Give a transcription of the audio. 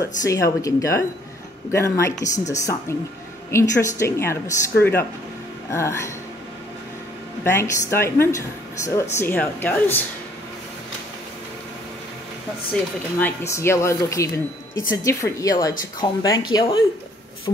Let's see how we can go. We're going to make this into something interesting out of a screwed up bank statement. So let's see how it goes. Let's see if we can make this yellow look even... It's a different yellow to CommBank yellow. From